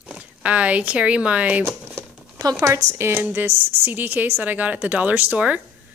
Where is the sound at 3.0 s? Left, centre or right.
Right.